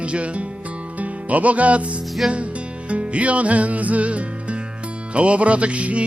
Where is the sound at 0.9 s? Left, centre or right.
Right.